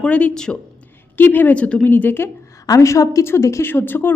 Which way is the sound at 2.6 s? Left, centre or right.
Left.